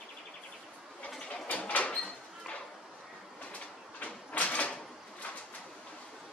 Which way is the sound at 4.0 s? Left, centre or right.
Left.